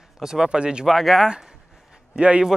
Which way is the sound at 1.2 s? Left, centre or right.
Centre.